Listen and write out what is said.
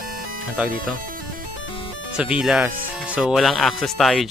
Ang tawag dito? Sa villas. So, walang access tayo.